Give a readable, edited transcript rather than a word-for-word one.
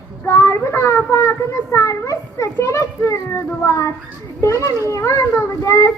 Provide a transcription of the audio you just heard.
Garbın afakını sarmışsa çelik zırhlı duvar. Benim iman dolu göğsüm.